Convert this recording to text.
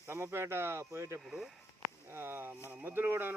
దమ్మపేట పోయేటప్పుడు మన మొద్దులగూడెం.